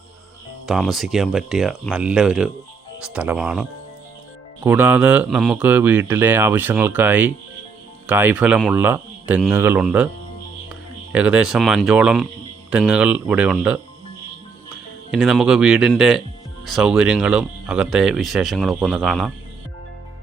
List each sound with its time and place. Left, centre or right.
0.7 s speech: centre
11.1 s speech: centre
15.1 s speech: centre